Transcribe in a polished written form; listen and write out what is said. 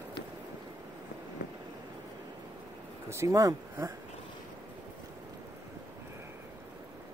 Go see Mom, huh?